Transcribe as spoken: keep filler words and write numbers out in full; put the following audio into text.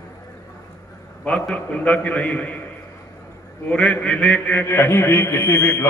बात सिर्फ कुंडा की नहीं है, पूरे जिले के कहीं भी किसी भी ब्लॉक।